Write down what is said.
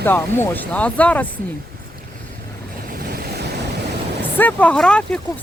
Да, можна, а зараз ні. Все по графіку.